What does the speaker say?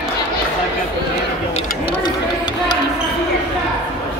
It's like that banana yellow.